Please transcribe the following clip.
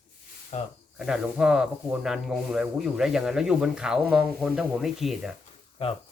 ครับ ขนาดหลวงพ่อพระครูนันท์งงเลยโอ้โหอยู่ได้ยังไงแล้วอยู่บนเขามองคนทั้งหัวไม่ขีดอ่ะ ครับ